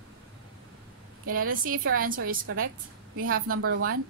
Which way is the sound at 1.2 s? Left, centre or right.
Right.